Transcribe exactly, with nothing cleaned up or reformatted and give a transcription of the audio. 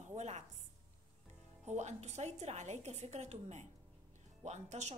هو العكس، هو أن تسيطر عليك فكرة ما وأن تشعر.